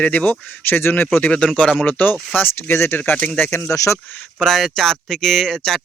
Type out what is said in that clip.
দিব, সেই জন্য প্রতিবেদন করা মূলত। ফার্স্ট গেজেটের কাটিং দেখেন দর্শক, প্রায় 4 থেকে 4।